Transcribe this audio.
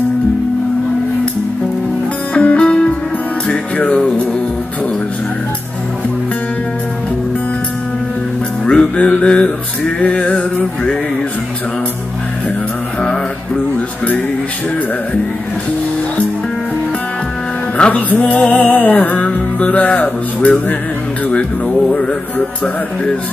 Pick your poison. And ruby lips hit a razor tongue and a heart blue as glacier ice. And I was warned, but I was willing to ignore everybody's.